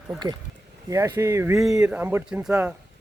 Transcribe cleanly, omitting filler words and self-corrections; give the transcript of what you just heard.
Okay, ही अशी विहीर, आंबट चिंचा.